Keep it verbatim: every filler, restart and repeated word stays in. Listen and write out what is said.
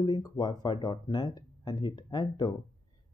Link wifi dot net and hit enter.